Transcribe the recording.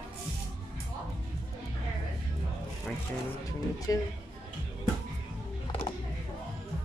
Right here in 22.